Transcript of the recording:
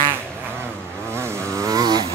(no speech)